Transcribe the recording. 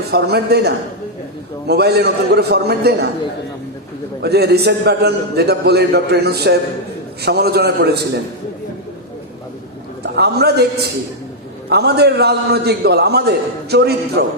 Format দেয় না, মোবাইলে নতুন করে ফরম্যাট দেয় না, ওই যে রিসেট বাটন যেটা বলে ডক্টর ইউনূস সাহেব সমালোচনায় পড়েছিলেন। আমরা দেখছি আমাদের রাজনৈতিক দল, আমাদের চরিত্র।